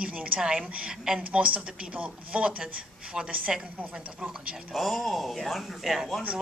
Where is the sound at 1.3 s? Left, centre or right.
Right; by 3.6 s centre.